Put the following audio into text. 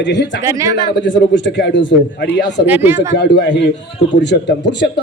म्हणजे हे चांगलं खेळणारा म्हणजे सर्वोत्कृष्ट खेळाडू असतो आणि या सर्वोत्कृष्ट खेळाडू आहे तो पुरुषोत्तम. पुरुषोत्तम.